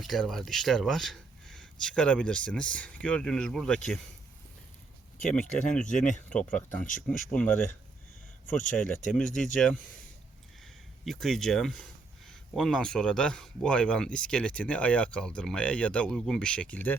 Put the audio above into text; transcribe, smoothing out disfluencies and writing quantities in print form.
Kemikler var, dişler var. Çıkarabilirsiniz. Gördüğünüz buradaki kemikler henüz yeni topraktan çıkmış. Bunları fırçayla temizleyeceğim. Yıkayacağım. Ondan sonra da bu hayvanın iskeletini ayağa kaldırmaya ya da uygun bir şekilde.